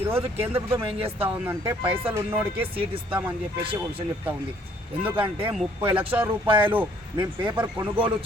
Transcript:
ఈరోజు కేంద్ర ప్రభుత్వం ఏం చేస్తూ ఉందంటే పైసలు ఉన్నోడికే సీట్ ఇస్తామని చెప్పేసి ఒక విషయం చెప్తా ఉంది. ఎందుకంటే 30 లక్షల రూపాయలు మేము పేపర్ కొనుగోలు.